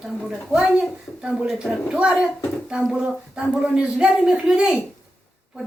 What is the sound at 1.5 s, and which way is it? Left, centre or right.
Speech, centre.